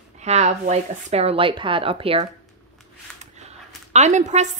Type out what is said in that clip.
Have like a spare light pad up here. I'm impressed.